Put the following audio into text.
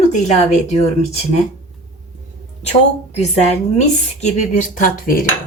Da ilave ediyorum içine. Çok güzel, mis gibi bir tat veriyor.